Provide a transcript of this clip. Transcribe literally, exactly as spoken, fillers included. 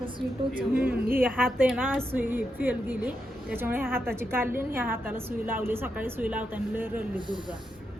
हम्म, ही हात आहे ना, सुई फेल गेली, त्याच्यामुळे ह्या हाताची काढली आणि ह्या हाताला सुई लावली. सकाळी सुई लावताना लय रडली दुर्गा.